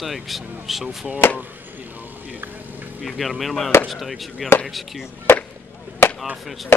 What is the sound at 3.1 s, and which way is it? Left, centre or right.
Chop, centre.